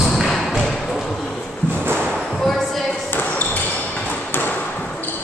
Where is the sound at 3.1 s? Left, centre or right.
Left.